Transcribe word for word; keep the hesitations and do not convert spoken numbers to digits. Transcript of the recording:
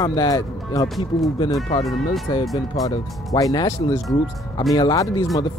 That uh, people who've been a part of the military have been a part of white nationalist groups. I mean, a lot of these motherfuckers.